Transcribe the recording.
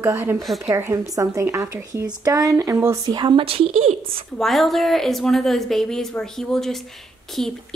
Go ahead and prepare him something after he's done, and we'll see how much he eats. Wylder is one of those babies where he will just keep